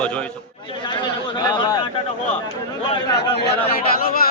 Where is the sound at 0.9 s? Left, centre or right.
Centre.